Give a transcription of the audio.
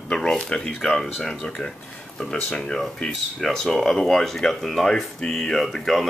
The rope that he's got in his hands, okay. The missing piece. Yeah, so otherwise you got the knife, the gun.